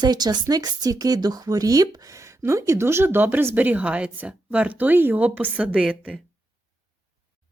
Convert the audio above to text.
Цей часник стійкий до хворіб, ну і дуже добре зберігається. Вартує його посадити.